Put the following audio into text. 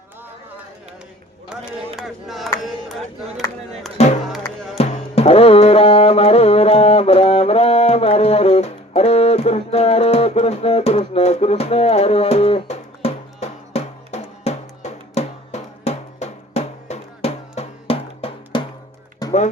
Hare Ram Hare Ram Ram Ram Hare Hare, Hare Krishna Hare Krishna Krishna Krishna Hare Hare.